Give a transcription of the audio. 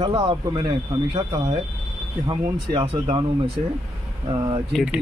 आपको मैंने हमेशा कहा है कि हम उन सियासतदानों में से जिनकी।